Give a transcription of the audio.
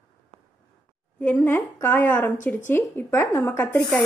எண்ணெய் காய ஆரம்பிச்சிடுச்சு. இப்போ நம்ம கத்திரிக்காய்.